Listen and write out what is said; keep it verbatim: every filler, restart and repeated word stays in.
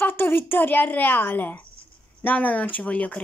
Fatto vittoria reale. No, no, non ci voglio credere.